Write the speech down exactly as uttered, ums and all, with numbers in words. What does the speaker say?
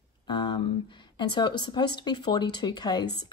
Um, and so it was supposed to be forty-two Ks.